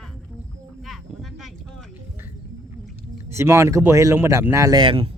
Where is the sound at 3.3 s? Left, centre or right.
Centre.